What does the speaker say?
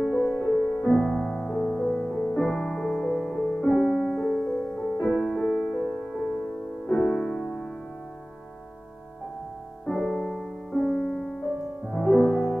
(no speech)